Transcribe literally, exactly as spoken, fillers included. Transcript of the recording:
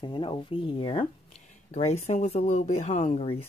Over here, Grayson was a little bit hungry.